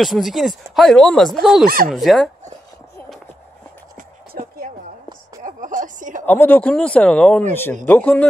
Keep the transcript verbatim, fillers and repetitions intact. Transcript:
İkiniz. Hayır, olmaz. Ne olursunuz ya. Çok yavaş, yavaş, yavaş. Ama dokundun sen ona, onun için. Dokundun.